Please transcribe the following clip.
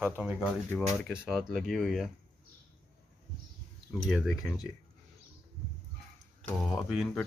हाथों में गाड़ी दीवार के साथ लगी हुई है, ये देखें जी। तो अभी इन पे।